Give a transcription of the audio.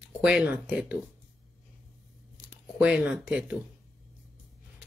Kwè lan tèt ou. Kwè lan tèt ou.